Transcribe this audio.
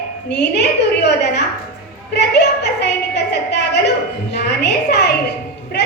ನೀನೇ ದುರ್ಯೋಧನ. ಪ್ರತಿಯೊಬ್ಬ ಸೈನಿಕ ಸತ್ತಾಗಲೂ ನಾನೇ ಸಾಯುವೆ.